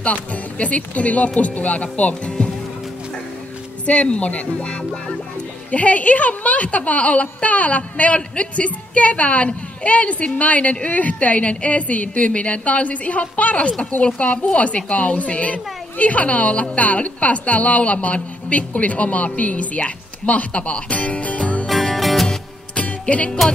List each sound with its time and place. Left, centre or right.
0.0 s a woman's voice: left
3.8 s a woman's voice: left
21.6 s music: centre
22.8 s music: left